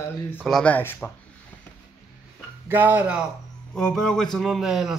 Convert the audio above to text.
Con la Vespa. Gara, oh, però questo non è la